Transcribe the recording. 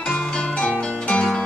(no speech)